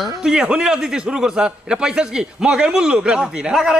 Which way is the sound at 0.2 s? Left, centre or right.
Centre.